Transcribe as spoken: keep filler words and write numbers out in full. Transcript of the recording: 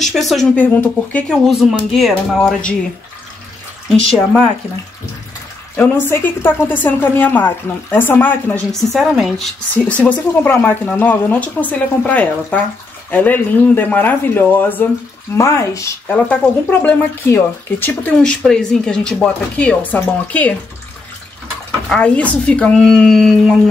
As pessoas me perguntam por que que eu uso mangueira na hora de encher a máquina. Eu não sei o que que tá acontecendo com a minha máquina. Essa máquina, gente, sinceramente, se, se você for comprar uma máquina nova, eu não te aconselho a comprar ela, tá? Ela é linda, é maravilhosa, mas ela tá com algum problema aqui, ó. Que tipo tem um sprayzinho que a gente bota aqui, ó, o sabão aqui. Aí isso fica um...